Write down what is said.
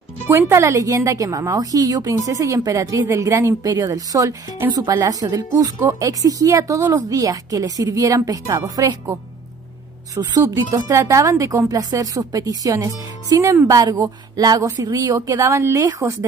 Cuenta la leyenda que Mama Ojillo, princesa y emperatriz del gran imperio del Sol, en su palacio del Cusco, exigía todos los días que le sirvieran pescado fresco. Sus súbditos trataban de complacer sus peticiones, sin embargo, lagos y ríos quedaban lejos de